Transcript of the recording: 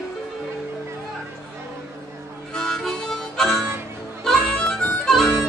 (no speech)